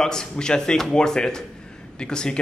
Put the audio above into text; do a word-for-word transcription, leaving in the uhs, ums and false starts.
Which I think worth it because you can.